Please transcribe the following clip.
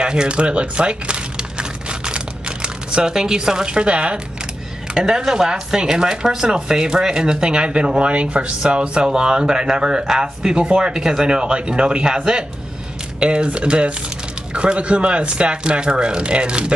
Here's what it looks like. So thank you so much for that. And then the last thing, and my personal favorite, and the thing I've been wanting for so, so long, but I never asked people for it because I know, like, nobody has it, is this Korilakkuma stacked macaroon. And